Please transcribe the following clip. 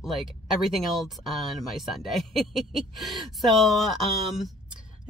like everything else on my Sunday. So, I